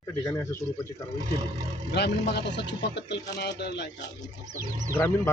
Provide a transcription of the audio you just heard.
त्या ठिकाणी अशा स्वरूपाची कारवाई केली. ग्रामीण भागात असा छुपा कत्तलखाना आढळला आहे का अजून आतापर्यंत? ग्रामीण भाग.